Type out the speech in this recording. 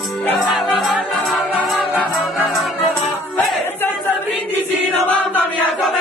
E senza il brindisino, mamma mia come.